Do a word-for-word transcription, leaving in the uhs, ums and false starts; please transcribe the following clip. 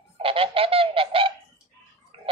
届かないのか。